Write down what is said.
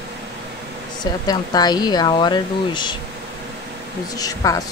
Se atentar aí a hora dos espaços.